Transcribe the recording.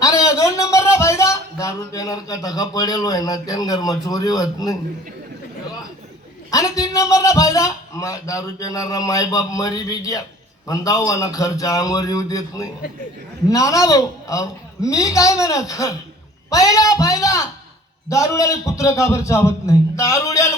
अरे दोन नंबरला फायदा? दारू पिणार का धका पडेल होय ना, त्यान घरमा चोरी होत नाही. आणि तीन नंबरला फायदा? दारू पिणारा मायबाप मरी बी गया, पण दावाना खर्च अंगावर येऊ देत नाही. नाना भाऊ. अहो. मी काय म्हणत, पहिला फायदा, दारुड्याला कुत्र काबर चावत नाही. दारुड्याला.